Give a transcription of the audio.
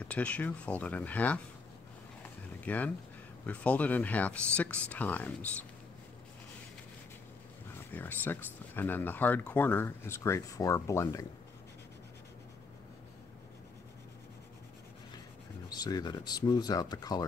A tissue, fold it in half, and again, we fold it in half 6 times. That'll be our 6th, and then the hard corner is great for blending. And you'll see that it smooths out the color.